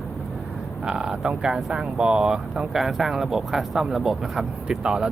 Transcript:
ต้องการสร้างบ่อต้องการสร้างระบบ custom ระบบนะครับ ติดต่อเรา